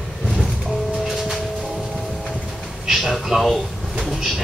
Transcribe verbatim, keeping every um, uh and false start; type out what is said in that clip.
Stadlau.